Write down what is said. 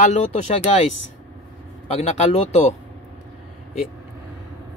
Nakaluto siya guys. Pag nakaluto,